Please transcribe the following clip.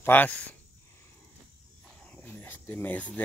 Paz en este mes de